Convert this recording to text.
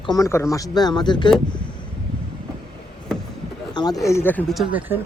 Comment করেন মাসুদ ভাই আমাদের এই যে দেখেন ভিতরে দেখেন।